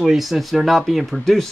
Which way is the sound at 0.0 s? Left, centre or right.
Centre.